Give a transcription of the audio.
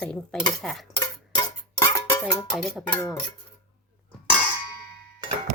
ส่ลงไปเลยค่ะ ใส่ลงไปเลยค่ะพี่น้อง